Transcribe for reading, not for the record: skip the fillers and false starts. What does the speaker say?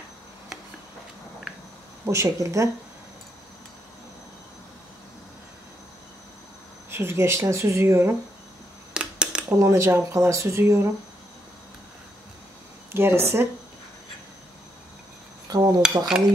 Bu şekilde süzgeçten süzüyorum. Kullanacağım kadar süzüyorum. Gerisi kavanozda kalıyor.